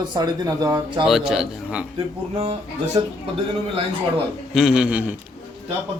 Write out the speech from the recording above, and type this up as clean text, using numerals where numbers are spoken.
3500, 4000. ते पूर्ण जशा पद्धतीने तुम्ही लाईन्स वाढवाल हम्म, हम्म, हम्म, हम्म. त्या.